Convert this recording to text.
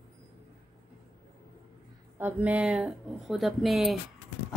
अब मैं ख़ुद अपने।